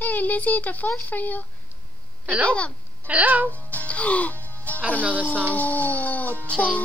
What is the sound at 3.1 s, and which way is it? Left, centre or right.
Speech, right.